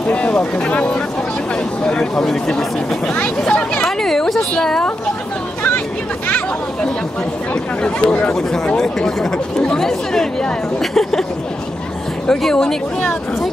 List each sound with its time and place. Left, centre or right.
0.1 s speech: centre
7.8 s speech: centre
12.3 s speech: centre